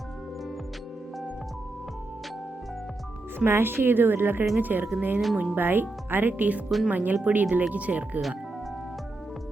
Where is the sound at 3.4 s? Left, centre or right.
Right.